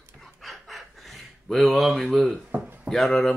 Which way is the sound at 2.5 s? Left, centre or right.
Right.